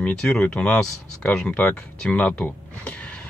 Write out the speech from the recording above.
Имитирует у нас, скажем так, темноту.